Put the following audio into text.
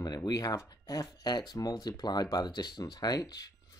We have Fx multiplied by the distance h.